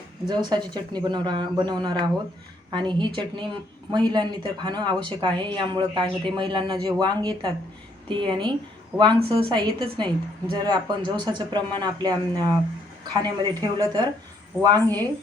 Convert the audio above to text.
जवसाची चटणी बनवणार आहोत आणि ही चटणी महिलांनी तर खाणं आवश्यक आहे. यामुळं काय होते, महिलांना जे वांग येतात ती आणि वांग सहसा येतच नाहीत. जर आपण जवसाचं प्रमाण आपल्या खाण्यामध्ये ठेवलं तर वांग हे.